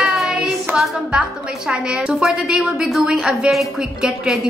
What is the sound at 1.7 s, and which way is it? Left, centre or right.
A woman's voice, centre.